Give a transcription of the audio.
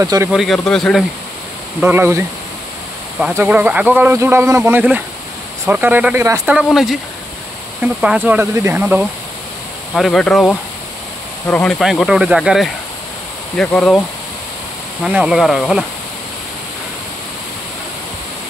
ଚୋରି ଫୋରି କରିଦେବେ, ସେଇଟା ବି ଡର ଲାଗୁଛି। ପାହାଚ ଗୁଡ଼ାକ ଆଗ କାଳରେ ଯେଉଁଟା ମାନେ ବନେଇଥିଲେ, ସରକାର ଏଇଟା ଟିକେ ରାସ୍ତାଟା ବନେଇଛି, କିନ୍ତୁ ପାହାଚ ଆଡ଼େ ଯଦି ଧ୍ୟାନ ଦେବ ଆହୁରି ବେଟର୍ ହେବ। ରହଣି ପାଇଁ ଗୋଟେ ଗୋଟେ ଜାଗାରେ ଇଏ କରିଦେବ, ମାନେ ଅଲଗା ରହିବ ହେଲା।